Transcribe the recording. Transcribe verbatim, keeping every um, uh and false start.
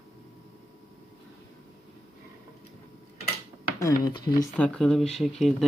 Evet, priz takılı bir şekilde.